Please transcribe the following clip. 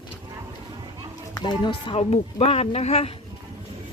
ไดโนเสาร์บุกบ้านนะคะ